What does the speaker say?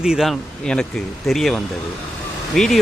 தான் எனக்கு தெரிய வந்தது. வீடியோ.